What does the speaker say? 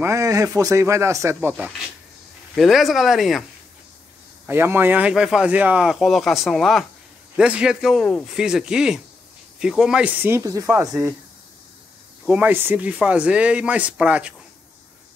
Mas reforço aí vai dar certo botar. Beleza, galerinha? Aí amanhã a gente vai fazer a colocação lá. Desse jeito que eu fiz aqui, ficou mais simples de fazer. Ficou mais simples de fazer e mais prático.